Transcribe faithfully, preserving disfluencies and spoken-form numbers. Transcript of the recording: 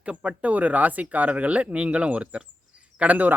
ஒரு ராசிக்காரர்களில் நீங்களும் ஒருத்தர். கடந்த ஒரு